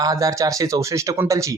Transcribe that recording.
10,464 क्विंटलची.